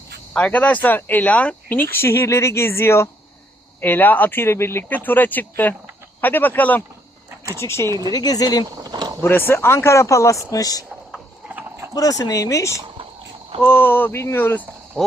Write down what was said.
Arkadaşlar, Ela minik şehirleri geziyor. Ela atıyla birlikte tura çıktı. Hadi bakalım. Küçük şehirleri gezelim. Burası Ankara Palas'mış. Burası neymiş? Oo, bilmiyoruz.